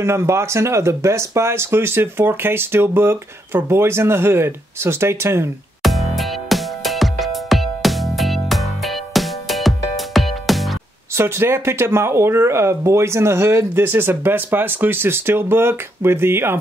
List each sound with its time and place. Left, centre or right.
0.0 s speech: right
5.8 s music: centre
11.1 s speech: right